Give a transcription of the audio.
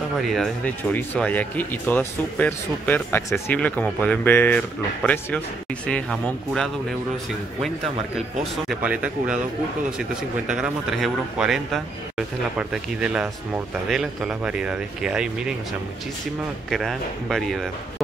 Variedades de chorizo hay aquí y todas súper, súper accesibles, como pueden ver los precios. Dice jamón curado 1,50 €, marca El Pozo. De paleta curado Cuco 250 gramos, 3,40 €. Esta es la parte aquí de las mortadelas, todas las variedades que hay. Miren, o sea, muchísima gran variedad.